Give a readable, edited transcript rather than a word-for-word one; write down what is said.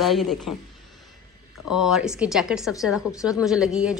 ये देखें, और इसकी जैकेट सबसे ज़्यादा खूबसूरत मुझे लगी है।